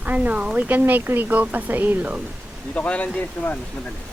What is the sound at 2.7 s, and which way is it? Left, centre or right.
Speech, left.